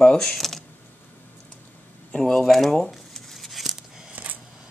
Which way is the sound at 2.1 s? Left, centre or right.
Centre.